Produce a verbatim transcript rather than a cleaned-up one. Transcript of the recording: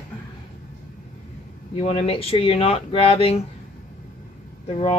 You want to make sure you're not grabbing the wrong.